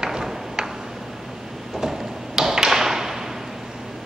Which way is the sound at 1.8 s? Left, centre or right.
Centre.